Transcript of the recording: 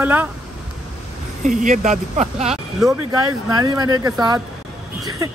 वाला, ये दादी वाला। लो भी गाइस, नानी वाले के साथ।